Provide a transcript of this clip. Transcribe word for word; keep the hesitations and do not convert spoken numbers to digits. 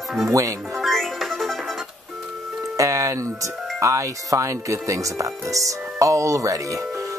Wing. And I find good things about this already.